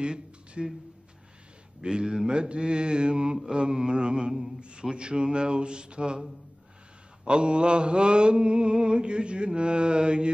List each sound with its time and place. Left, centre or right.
0.0 s a sound: right
1.8 s mantra: right
7.2 s mantra: right